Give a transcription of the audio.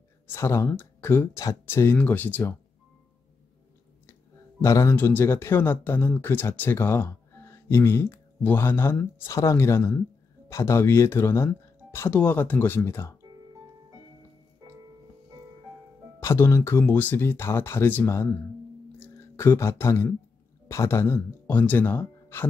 사랑 그 자체인 것이죠. 나라는 존재가 태어났다는 그 자체가 이미 무한한 사랑이라는 바다 위에 드러난 파도와 같은 것입니다. 파도는 그 모습이 다 다르지만 그 바탕인 바다는 언제나